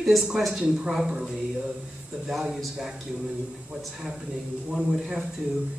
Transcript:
This question properly of the values vacuum and what's happening, one would have to